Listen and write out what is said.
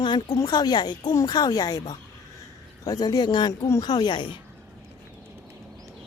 งานกุ้มข้าวใหญ่ กุ้มข้าวใหญ่บอก เขาจะเรียกงานกุ้มข้าวใหญ่